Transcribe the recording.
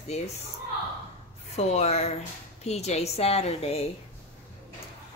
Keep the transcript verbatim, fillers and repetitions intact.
This for P J Saturday.